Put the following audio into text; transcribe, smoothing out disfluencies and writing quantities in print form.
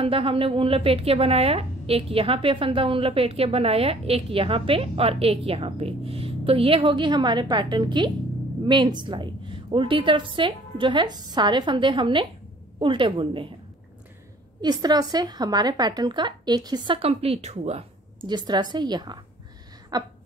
फंदा हमने ऊन लपेट के बनाया, एक यहाँ पे फंदा ऊन लपेट के बनाया, एक यहाँ पे और एक यहाँ पे। तो ये होगी हमारे पैटर्न की मेन सिलाई। उल्टी तरफ से जो है सारे फंदे हमने उल्टे बुनने हैं। इस तरह से हमारे पैटर्न का एक हिस्सा कंप्लीट हुआ, जिस तरह से यहाँ। अब।